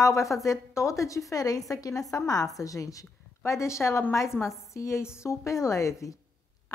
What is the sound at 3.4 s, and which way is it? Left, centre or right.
Speech, left.